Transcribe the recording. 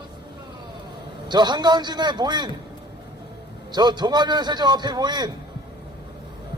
저 한강진에 모인, 저 동화면세점 앞에 모인.